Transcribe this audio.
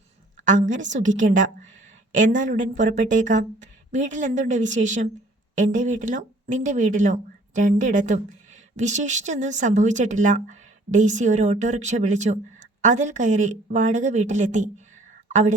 അങ്ങനെ സുഖിക്കണ്ട. എന്നാൽ ഉടൻ പുറപ്പെട്ടേക്കാം. വീട്ടിലെന്തുണ്ട് വിശേഷം? എന്റെ വീട്ടിലോ നിന്റെ വീട്ടിലോ? രണ്ടിടത്തും. വിശേഷിച്ചൊന്നും സംഭവിച്ചിട്ടില്ല. ഡെയ്സി ഒരു ഓട്ടോറിക്ഷ വിളിച്ചു. അതിൽ കയറി വാടക വീട്ടിലെത്തി. അവിടെ.